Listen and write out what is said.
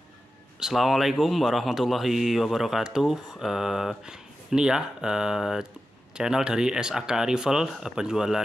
Assalamualaikum warahmatullahi wabarakatuh. Ini ya channel dari SAK Rifle, penjualan.